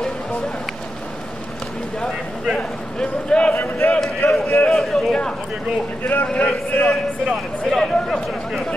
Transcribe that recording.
Move it. Hey, we're good. Hey, we're good. Go, go, go. Get up, sit on it, sit on it, sit on it.